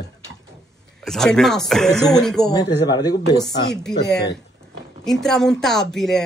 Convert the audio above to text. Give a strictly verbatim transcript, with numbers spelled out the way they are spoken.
C'è il mastro, l'unico Mentre si parla di Cubetto. Possibile, Ah, intramontabile.